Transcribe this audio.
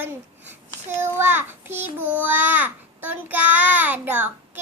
น ชื่อว่าพี่บัว ต้นกล้า ดอก